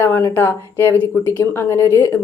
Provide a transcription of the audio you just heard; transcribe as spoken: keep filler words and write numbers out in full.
ആണ് കേട്ടോ രേവതിക്കുട്ടിക്കും അങ്ങനെ ഒരു.